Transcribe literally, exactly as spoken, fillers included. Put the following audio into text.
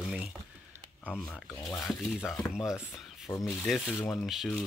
Me. I'm not gonna lie, these are a must for me. This is one of them shoes.